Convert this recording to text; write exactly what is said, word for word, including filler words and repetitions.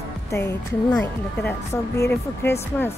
Day tonight. Look at that, so beautiful Christmas.